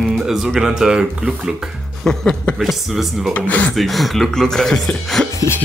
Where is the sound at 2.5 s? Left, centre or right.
Centre.